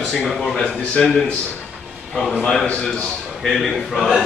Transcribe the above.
Singapore as descendants from the Minuses hailing from